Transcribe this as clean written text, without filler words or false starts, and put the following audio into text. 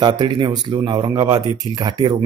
तातडीने उचलून औरंगाबाद येथील घाटी.